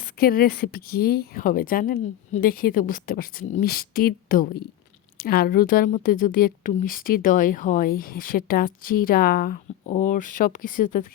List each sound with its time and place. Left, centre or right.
0.2 s a woman's voice: left